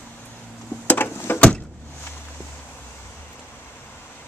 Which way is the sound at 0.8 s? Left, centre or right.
Left.